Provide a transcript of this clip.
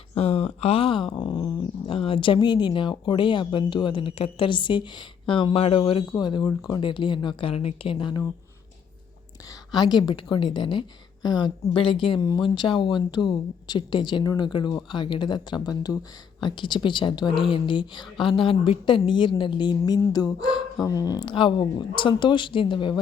ಆ ಜಮೀನಿನ ಒಡೆಯ ಬಂದು ಅದನ್ನು ಕತ್ತರಿಸಿ ಮಾಡೋವರೆಗೂ ಅದು ಉಳ್ಕೊಂಡಿರಲಿ ಅನ್ನೋ ಕಾರಣಕ್ಕೆ ನಾನು ಹಾಗೆ ಬಿಟ್ಕೊಂಡಿದ್ದೇನೆ. ಬೆಳಗ್ಗೆ ಮುಂಜಾವು ಅಂತೂ ಚಿಟ್ಟೆ ಜೇನುನೊಣಗಳು ಆ ಗಿಡದ ಹತ್ರ ಬಂದು ಆ ಕಿಚಪಿಚ ಧ್ವನಿಯಲ್ಲಿ ಆ ನಾನು ಬಿಟ್ಟ ನೀರಿನಲ್ಲಿ ಮಿಂದು ಅವು ಸಂತೋಷದಿಂದ.